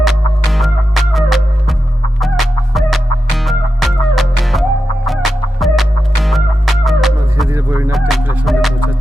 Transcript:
আমরা ধীরে ধীরে বদ্রীনাথ টেম্পলের সামনে পৌঁছাচ্ছি।